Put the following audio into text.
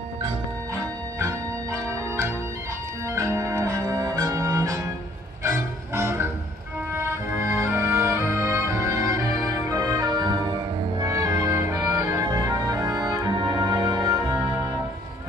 (no speech)